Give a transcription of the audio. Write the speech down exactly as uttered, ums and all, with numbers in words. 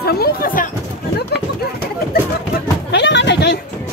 Sa mukha sa... Ano pa Kailangan may.